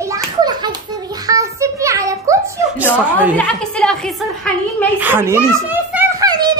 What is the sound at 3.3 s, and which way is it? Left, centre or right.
Speech, centre.